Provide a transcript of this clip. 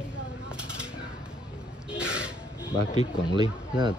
Ba kích Quảng Ninh rất là.